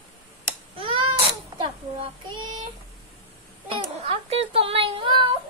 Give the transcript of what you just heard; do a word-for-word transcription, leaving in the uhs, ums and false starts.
Ngau, dapur aki. Aki kemai ngau.